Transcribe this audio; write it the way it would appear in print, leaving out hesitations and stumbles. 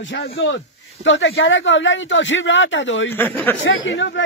شہزود، تو تے کیہ ریکو اولانی تو ݰی برارتہ دوئے۔ سے کی نو۔